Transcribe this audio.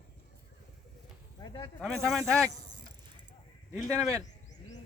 থামেন থামেন, থাক, ঢিল দেন এবার।